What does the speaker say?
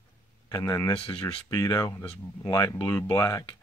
And then this is your speedo, this light blue black.